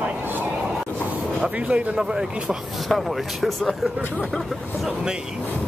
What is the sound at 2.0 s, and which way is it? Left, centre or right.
Speech, centre.